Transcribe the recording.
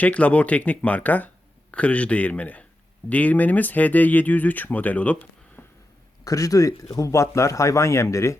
Çek Laborteknik marka kırıcı değirmeni. Değirmenimiz HD703 model olup kırıcı hububatlar, hayvan yemleri,